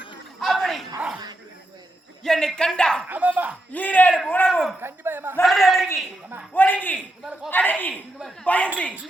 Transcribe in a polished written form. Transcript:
அப்படி என்னை கண்டா ஆமாமா. ஈரேழு குணமும் கண்டிப்பா ஏம்மா. நடுநடுங்கி ஒடுங்கி அடங்கி பயந்து.